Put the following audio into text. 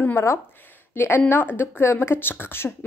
مرة، لأن دوك ما كتشققش.